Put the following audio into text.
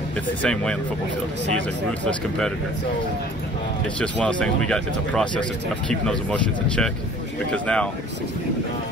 It's the same way on the football field. He's a ruthless competitor. It's just one of those things we got. It's a process of keeping those emotions in check, because now